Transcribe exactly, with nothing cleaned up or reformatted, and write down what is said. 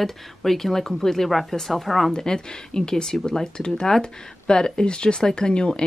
Where you can like completely wrap yourself around in it in case you would like to do that. But it's just like a new